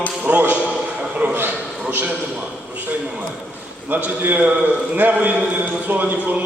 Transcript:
Гроші. Гроші. Грошей немає. Грошей немає. Значить, не воєнізовані формування.